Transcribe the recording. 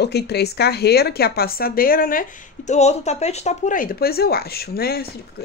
Coloquei 3 carreiras, que é a passadeira, né? E o outro tapete tá por aí, depois eu acho, né?